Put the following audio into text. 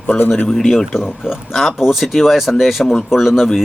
ഉൾക്കൊള്ളുന്നൊരു video ഇട്ട് നോക്കുക. ആ പോസിറ്റീവായ സന്ദേശം ഉൾക്കൊള്ളുന്ന.